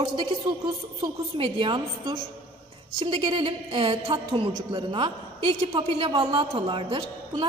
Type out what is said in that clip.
Ortadaki sulcus, sulcus medianus'tur. Şimdi gelelim tat tomurcuklarına. İlki papilla vallatalardır. Bunlar